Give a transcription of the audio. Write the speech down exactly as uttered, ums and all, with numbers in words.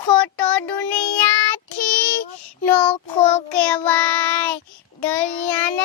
ખોટો દુનિયાથી નોખો કહેવાય. દરિયાને.